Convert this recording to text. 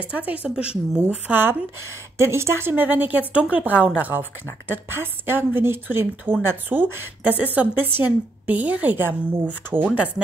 Ist tatsächlich so ein bisschen mauvefarben, denn ich dachte mir, wenn ich jetzt dunkelbraun darauf knack, das passt irgendwie nicht zu dem Ton dazu. Das ist so ein bisschen beeriger Mauve-Ton, das